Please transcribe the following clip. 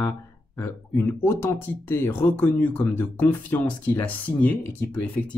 a une haute entité reconnue comme de confiance qui l'a signé et qui peut effectivement